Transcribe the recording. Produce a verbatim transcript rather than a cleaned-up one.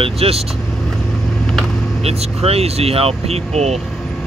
It just, it's crazy how people